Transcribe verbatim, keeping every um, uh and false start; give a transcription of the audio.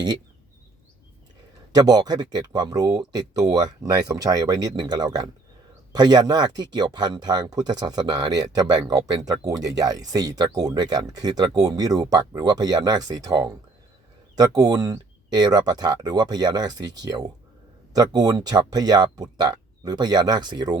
นี้ จะบอกให้ไปเก็บความรู้ติดตัวนายสมชัยไว้นิดหนึ่งก็แล้วกัน พญานาคที่เกี่ยวพันทางพุทธศาสนาเนี่ยจะแบ่งออกเป็นตระกูลใหญ่ๆสี่ตระกูลด้วยกัน คือตระกูลวิรูปักษ์หรือว่าพญานาคสีทอง ตระกูลเอราปถะหรือว่าพญานาคสีเขียว ตระกูลฉัพพยาปุตตะหรือพญานาคสีรุ้ง